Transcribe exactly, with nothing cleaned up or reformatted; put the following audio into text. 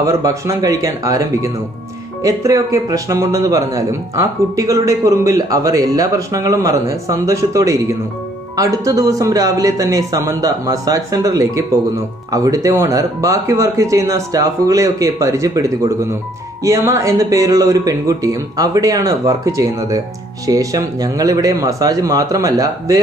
അവർ ഭക്ഷണം കഴിക്കാൻ ആരംഭിക്കുന്നു. എത്രയൊക്കെ പ്രശ്നമുണ്ടെന്ന് പറഞ്ഞാലും ആ കുട്ടികളുടെ കുറുമ്പിൽ അവർ എല്ലാ പ്രശ്നങ്ങളും മറന്ന് സന്തോഷത്തോടെ ഇരിക്കുന്നു. അടുത്ത ദിവസം രാവിലെ തന്നെ സമന്ത മസാജ് സെന്ററിലേക്ക് പോകുന്നു. അവിടുത്തെ ഓണർ ബാക്കി വർക്ക് ചെയ്യുന്ന സ്റ്റാഫുകളെയൊക്കെ പരിചയപ്പെടുത്തി കൊടുക്കുന്നു. യമ എന്നു പേരുള്ള ഒരു പെൺകുട്ടിയും അവിടെയാണ് വർക്ക് ചെയ്യുന്നത്. ശേഷം ഞങ്ങളിവിടെ മസാജ് മാത്രമല്ല.